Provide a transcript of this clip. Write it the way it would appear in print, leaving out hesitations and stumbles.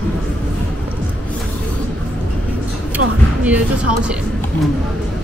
哇，你的就超咸。嗯。